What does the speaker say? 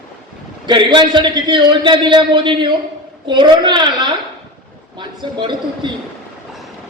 गरिबांसाठी किती योजना दिल्या मोदींनी हो. कोरोना आला, माणसं मरत होती.